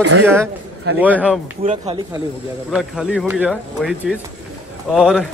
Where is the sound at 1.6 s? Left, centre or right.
Right.